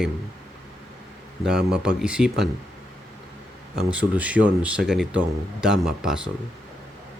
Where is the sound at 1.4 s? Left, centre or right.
Centre.